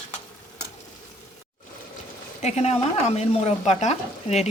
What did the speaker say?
এখানে আমার আমের মোরব্বাটা রেডি।